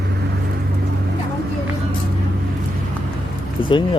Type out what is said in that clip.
Dính.